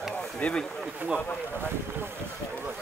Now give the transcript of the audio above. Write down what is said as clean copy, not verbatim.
Ndebe eki mwakora.